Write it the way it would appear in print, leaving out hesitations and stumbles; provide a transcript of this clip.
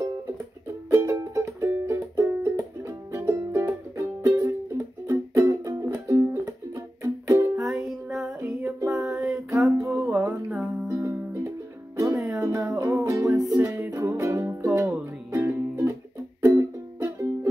Haʻina ʻia mai ka puana, hone ana ʻo Wese kuʻu poli.